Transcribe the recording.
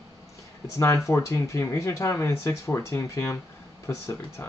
It's 9:14 p.m. Eastern Time and 6:14 p.m. Pacific Time.